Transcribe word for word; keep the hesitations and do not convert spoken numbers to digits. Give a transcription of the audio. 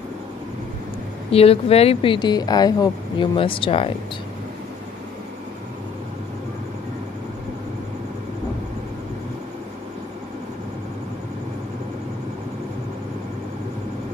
You look very pretty. I hope you must try it.